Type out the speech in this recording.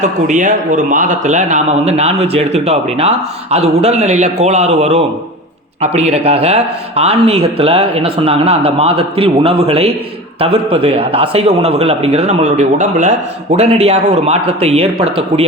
கூடிய ஒரு மாதத்தில் நாம் வந்து நான்வெஜ் எடுத்துக்கிட்டோம் அப்படின்னா அது உடல்நிலையில் கோளாறு வரும். அப்படிங்கிறக்காக ஆன்மீகத்தில் என்ன சொன்னாங்கன்னா, அந்த மாதத்தில் உணவுகளை தவிர்ப்பது, அந்த அசைவ உணவுகள் அப்படிங்கிறது நம்மளுடைய உடம்புல உடனடியாக ஒரு மாற்றத்தை ஏற்படுத்தக்கூடிய.